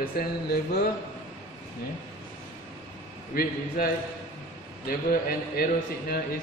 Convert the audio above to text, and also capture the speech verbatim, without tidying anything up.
Same level, yeah, with desired level and arrow signal is.